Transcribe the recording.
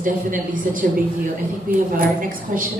Definitely such a big deal. I think we have our next question.